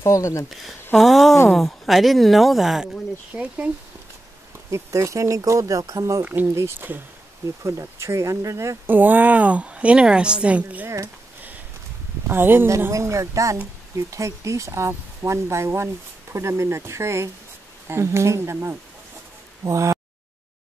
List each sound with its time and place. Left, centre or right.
0.0 s speech: left
0.5 s speech: centre
3.3 s a woman's voice: right
4.6 s speech: right
6.4 s speech: right
8.8 s a woman's voice: right
12.3 s speech: right
12.9 s speech: right
19.6 s speech: right